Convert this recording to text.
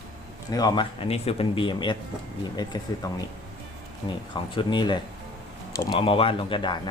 นึกออกไหมอันนี้คือเป็น BMS BMS ก็คือตรงนี้ นี่ของชุดนี้เลย ผมเอามาวาดลงกระดาษนะ